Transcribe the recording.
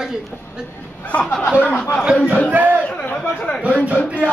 對準啲，對準啲啊！